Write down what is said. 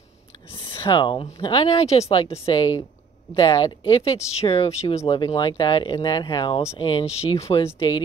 So, and I just like to say that if it's true, if she was living like that in that house and she was dating